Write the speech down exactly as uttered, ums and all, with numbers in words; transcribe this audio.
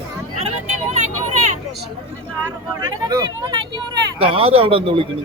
അറുപത്തിമൂന്ന് അഞ്ഞൂറ്, അറുപത്തിമൂന്ന് അഞ്ഞൂറ്. ആരാ അവിടെ നിന്ന് വിളിക്കുന്നത്?